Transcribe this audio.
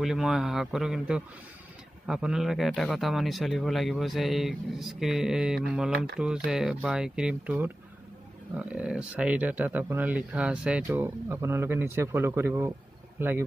বুলি মই আশা কৰোঁ। কিন্তু আপোনালোকে এটা কথা মানি চলিব লাগিব যে এই মলমটো যে বা এই ক্ৰীমটোৰ ছাইড এটাত আপোনাৰ লিখা আছে, এইটো আপোনালোকে নিশ্চয় ফ'ল' কৰিব লাগিব।